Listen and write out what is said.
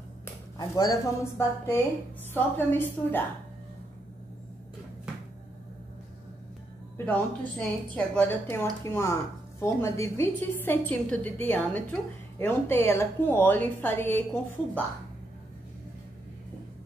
Agora vamos bater só para misturar. Pronto, gente, agora eu tenho aqui uma forma de 20 centímetros de diâmetro. Eu untei ela com óleo e farinhei com fubá.